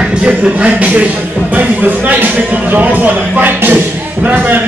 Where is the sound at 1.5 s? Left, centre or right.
Right.